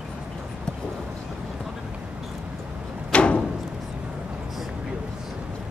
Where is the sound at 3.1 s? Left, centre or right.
Left.